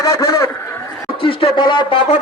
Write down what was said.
ফেলুন। উচ্ছিষ্ট পালা।